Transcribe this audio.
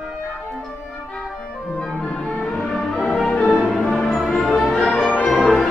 (no speech)